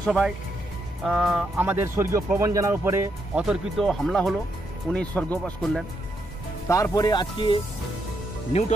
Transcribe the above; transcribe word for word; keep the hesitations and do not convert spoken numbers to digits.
সভায় আমাদের স্বর্গীয় পবন জানার উপরে অতর্কিত হামলা হলো, উনি স্বর্গবাস করলেন। তারপরে আজকে নিউটন।